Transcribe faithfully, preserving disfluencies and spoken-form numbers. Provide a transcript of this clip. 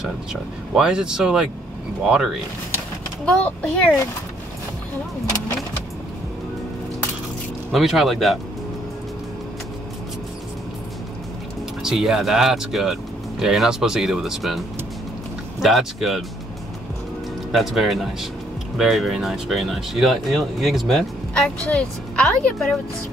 Why is it so like watery? Well, here. I don't know. Let me try it like that. See, yeah, that's good. Yeah, you're not supposed to eat it with a spoon. That's good. That's very nice. Very, very nice. Very nice. You don't, you don't, you think it's mid? Actually, it's, I like it better with the spoon.